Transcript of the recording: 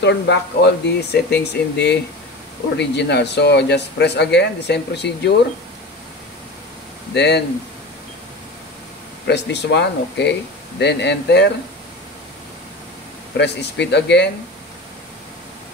Turn back all the settings in the original. So just press again the same procedure. Then press this one, okay. Then enter. Press speed again.